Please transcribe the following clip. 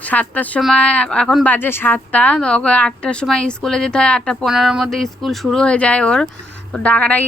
7টার সময়, এখন বাজে 7টা, তো ওকে 8টার সময় স্কুলে যেতে হয়। 8টা 15-র মধ্যে স্কুল শুরু হয়ে যায় ওর। তো ডাকাডাকি।